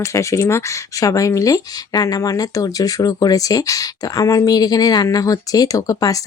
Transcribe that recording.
শাশুড়ি মা সবাই মিলে রান্না বান্না তোড়জোড় শুরু করেছে। তো আমার মেয়ের এখানে রান্না হচ্ছে, তো ওকে পাস্তা।